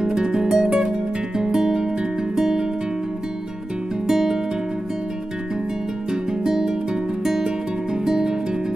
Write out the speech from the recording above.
(no speech)